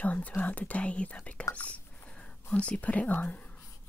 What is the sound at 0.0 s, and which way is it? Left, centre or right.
Speech, left.